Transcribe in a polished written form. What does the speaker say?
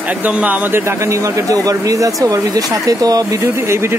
একদম আমাদের Dhaka new market যে ওভারব্রিজ আছে, ওভারব্রিজের সাথে। তো এই ভিডিও।